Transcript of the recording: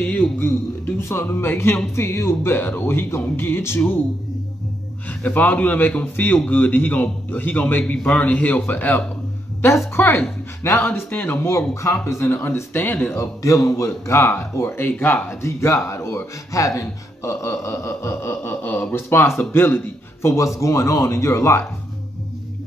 Feel good. Do something to make him feel better, or he gonna get you. If I don't do that to make him feel good, then he gonna make me burn in hell forever. That's crazy. Now I understand the moral compass and the understanding of dealing with God or a God, the God, or having a responsibility for what's going on in your life.